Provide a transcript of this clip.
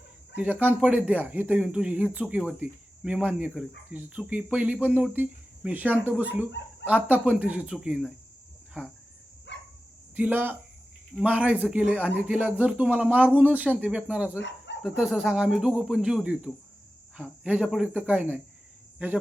तिच्या कानपडीत द्या, इथं येऊन तुझी ही चुकी होती, मी मान्य करेन. तिची चुकी पहिली पण नव्हती, मी शांत बसलो, आता पण तिची चुकी नाही. हां, तिला मारायचं केलं आणि तिला जर तुम्हाला मारूनच शांती भेटणार असेल तर तसं सांगा, आम्ही दोघं पण जीव देतो. हां, ह्याच्या पलीकडं काय नाही. ह्याच्या.